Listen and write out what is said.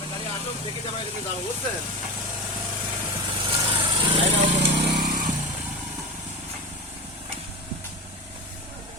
গাড়ি আসুক, দেখে যাবো, কিন্তু যাবো, বুঝছেন?